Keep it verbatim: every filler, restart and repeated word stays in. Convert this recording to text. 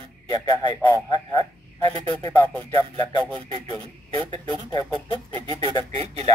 và K hai O H H hai mươi tư phẩy ba phần trăm là cao hơn tiêu chuẩn. Nếu tính đúng theo công thức thì chỉ tiêu đăng ký chỉ là.